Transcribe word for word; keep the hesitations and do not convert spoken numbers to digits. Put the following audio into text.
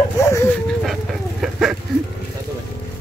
Satu, Mas.